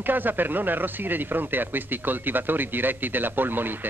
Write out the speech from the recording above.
Casa per non arrossire di fronte a questi coltivatori diretti della polmonite.